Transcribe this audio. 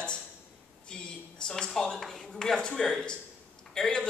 So let's call it, we have two areas. Area of the